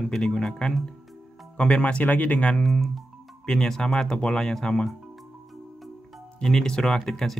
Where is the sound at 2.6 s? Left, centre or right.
Centre.